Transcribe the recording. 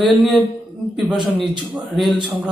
Rail নিয়ে preparation নিচ্ছ বা রেল সংক্রান্ত।